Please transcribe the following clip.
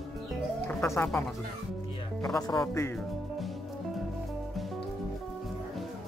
Kertas apa maksudnya? Iya. Kertas roti.